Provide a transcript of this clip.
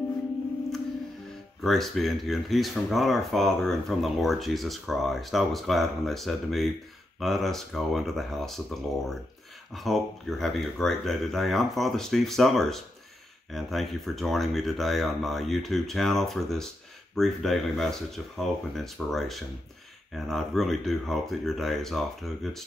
Grace be unto you and peace from God our Father and from the Lord Jesus Christ. I was glad when they said to me, let us go into the house of the Lord. I hope you're having a great day today. I'm Father Steve Sellers, and thank you for joining me today on my YouTube channel for this brief daily message of hope and inspiration. And I really do hope that your day is off to a good start.